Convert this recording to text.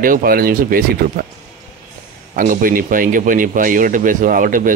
15 நிமிஷம் பேசிகிட்டு இருப்பேன். அங்கே போய் நிற்பேன், இங்கே போய் நிற்பேன், இவர்கிட்ட பேசுவேன், அவர்கிட்ட.